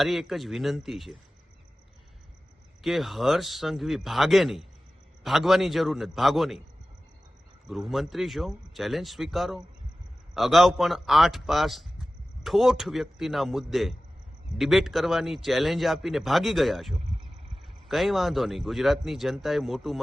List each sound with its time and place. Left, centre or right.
0.0 s a man's voice: centre
2.8 s a man's voice: centre
7.7 s a man's voice: centre
17.0 s a sound: right
17.8 s a man's voice: centre